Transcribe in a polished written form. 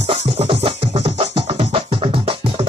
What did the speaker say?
(no speech)